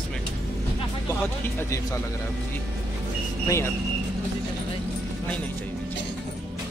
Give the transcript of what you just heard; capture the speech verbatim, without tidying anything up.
इसमें बहुत ही अजीब सा लग रहा है भाई। नहीं यार, नहीं नहीं चाहिए, नहीं चाहिए।